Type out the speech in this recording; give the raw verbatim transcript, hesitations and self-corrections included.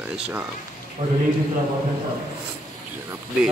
Shop. For the Ladies Club Open Shop. Sarap din.